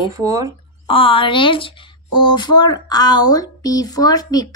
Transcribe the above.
O for orange, O for owl, P for peacock.